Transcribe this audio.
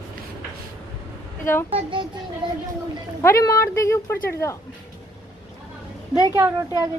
जाओ। अरे मार देगी, ऊपर चढ़ जाओ। दे क्या रोटी आगे।